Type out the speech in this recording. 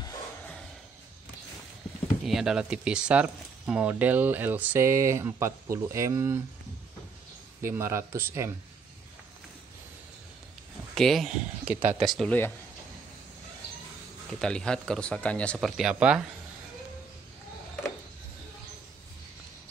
Ini adalah TV Sharp model LC 40M 500M. Oke, kita tes dulu ya. Kita lihat kerusakannya seperti apa.